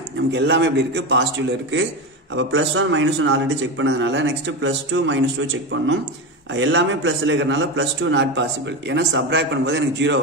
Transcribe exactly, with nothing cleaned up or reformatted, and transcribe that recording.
நமக்கு எல்லாமே எப்படி இருக்குது பாசிட்டிவ்ல இருக்குது அப்போ plus one minus one already check பண்ணதுனால next plus two minus two check பண்ணணும் எல்லாமே ப்ளஸ்ல இருக்கிறனால plus two not possible ஏன்னா சப்ராக்ட் பண்ணும்போது எனக்கு ஜீரோ.